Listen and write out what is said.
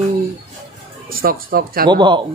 Stok-stok Gue bawa.